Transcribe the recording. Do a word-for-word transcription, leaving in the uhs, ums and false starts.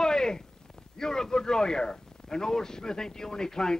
Boy, you're a good lawyer, and old Smith ain't the only client.